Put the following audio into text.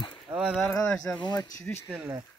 Evet arkadaşlar, buna çiriş derler.